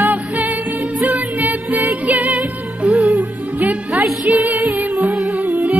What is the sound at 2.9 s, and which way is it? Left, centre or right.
Music, centre.